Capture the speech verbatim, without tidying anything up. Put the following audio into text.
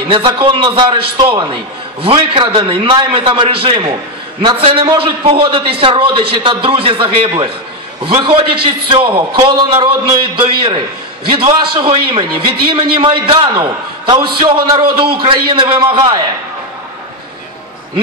Незаконно заарештований, викрадений наймитами режиму. На це не можуть погодитися родичі та друзі загиблих. Виходячи з цього, коло народної довіри від вашого імені, від імені Майдану та усього народу України вимагає.